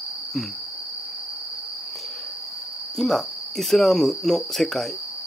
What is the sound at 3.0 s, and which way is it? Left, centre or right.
Cricket, centre.